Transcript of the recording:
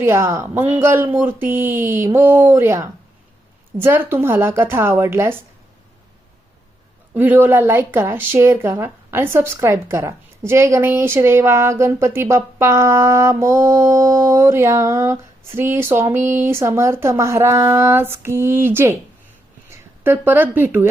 मंगलमूर्ती मोरया. जर तुम्हाला कथा आवडल्यास व्हिडिओला लाईक करा, शेअर करा आणि सबस्क्राईब करा. जय गणेश देवा, गणपती बाप्पा मोरया, श्री स्वामी समर्थ महाराज की जय. तर परत भेटूया.